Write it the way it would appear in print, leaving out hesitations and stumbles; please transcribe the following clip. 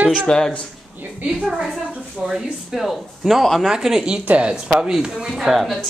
Douchebags. You eat the rice off the floor. You spilled. No, I'm not going to eat that. It's probably crap.